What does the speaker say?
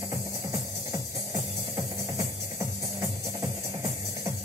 (no speech)